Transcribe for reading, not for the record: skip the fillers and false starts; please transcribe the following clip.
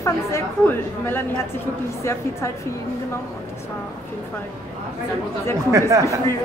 Ich fand es sehr cool. Melanie hat sich wirklich sehr viel Zeit für jeden genommen und das war auf jeden Fall ein sehr, sehr cooles Gefühl.